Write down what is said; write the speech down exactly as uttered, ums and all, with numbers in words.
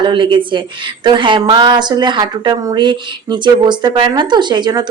লেগেছে। তো হ্যাঁ, মা আসলে হাঁটুটা মুড়ি নিচে বসতে পারে না, তো সেই জন্য।